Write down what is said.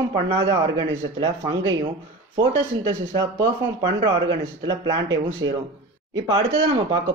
பண்ணாத ஆர்கானிசத்தில் ஃபங்கையும், ஃபோட்டோசிந்தசிஸை பெர்ஃபார்ம் பண்ணுற ஆர்கானிசத்தில் பிளான்ட்டேவும் சேரும். இப்போ அடுத்ததை நம்ம பார்க்க